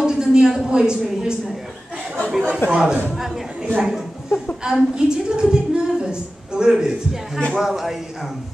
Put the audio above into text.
Older than the other boys, really, isn't it? Yeah. I'll be my father. Yeah, exactly. You did look a bit nervous. A little bit. Yeah. Well, I.